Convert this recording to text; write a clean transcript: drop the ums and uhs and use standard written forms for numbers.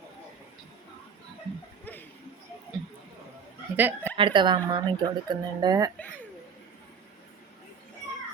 ഇത് അടുത്തവ അമ്മാമ്മയ്ക്ക് കൊടുക്കുന്നുണ്ട്.